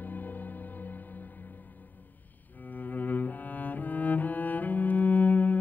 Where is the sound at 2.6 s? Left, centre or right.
Left.